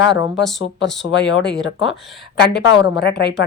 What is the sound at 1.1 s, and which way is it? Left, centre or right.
Speech, left.